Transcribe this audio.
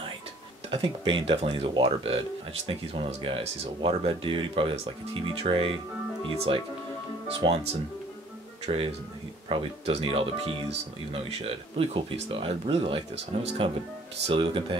Night. I think Bane definitely needs a waterbed. I just think he's one of those guys. He's a waterbed dude. He probably has like a TV tray. He eats like Swanson trays, and he probably doesn't eat all the peas, even though he should. Really cool piece though. I really like this. I know it's kind of a silly looking thing.